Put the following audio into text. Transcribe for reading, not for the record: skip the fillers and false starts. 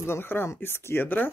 Создан храм из кедра.